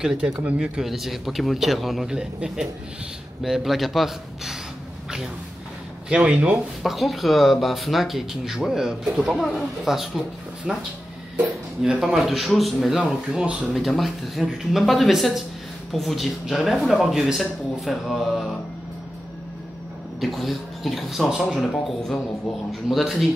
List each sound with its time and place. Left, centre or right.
0.0 s a man's voice: centre
6.0 s speech: centre
6.8 s a man's voice: centre
13.7 s a man's voice: centre
20.2 s a man's voice: centre